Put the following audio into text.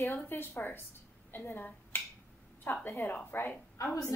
Scale the fish first, and then I chop the head off, right? I was.